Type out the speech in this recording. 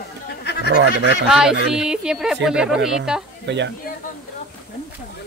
Roja te parece. Ay, sí, siempre se pone rojita. Pues ya.